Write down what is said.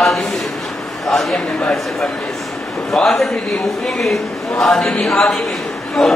आधी मिली, आधी हमने बाहर से पढ़ ली। बाहर से खरीदी, मुफ्त नहीं मिली? आधी मिली। क्यों?